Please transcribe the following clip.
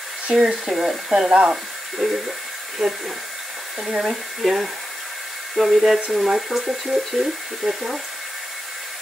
Shears to it to thin it out. Lay your head down. Can you hear me? Yeah. You want me to add some of my purple to it too? Would that help?